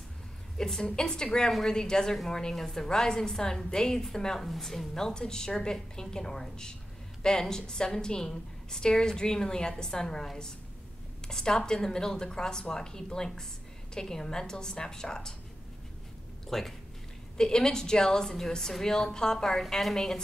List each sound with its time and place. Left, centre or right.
0.6 s a woman's voice: centre
16.4 s speech: centre
17.4 s a woman's voice: centre